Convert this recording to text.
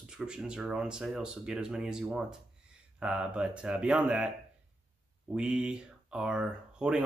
Subscriptions are on sale, so get as many as you want. But beyond that, we are holding